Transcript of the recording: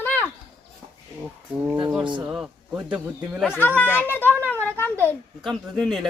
না। তা করছো কইতে বুদ্ধি মিলাইছে। আল্লাহ আইনে দহন আমার কাম দেন। কাম তো দিন।